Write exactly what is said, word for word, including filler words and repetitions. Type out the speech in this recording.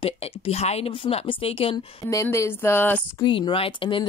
behind him, if I'm not mistaken. And then there's the screen, right? And then